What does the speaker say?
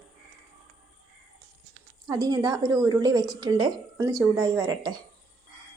അതിനിതാ ഒരു ഉരുളി വെച്ചിട്ടുണ്ട്. ഒന്ന് ചൂടായി വരട്ടെ.